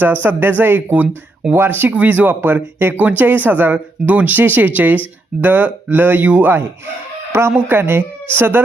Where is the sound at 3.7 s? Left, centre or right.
Right.